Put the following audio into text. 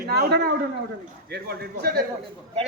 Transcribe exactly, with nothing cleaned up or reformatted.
না, ওঠে না, ওঠে না, ওঠে না।